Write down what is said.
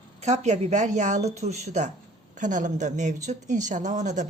Kapya biber yağlı turşu da kanalımda mevcut. İnşallah ona da.